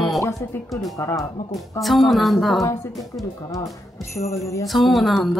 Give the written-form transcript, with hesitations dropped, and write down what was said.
痩せてくるから、まあ、骨幹そうなんだ。ここが痩せてくるから、シワが寄りやすくなって。そうなんだ。